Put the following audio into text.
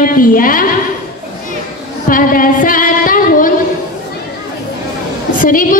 Pada saat tahun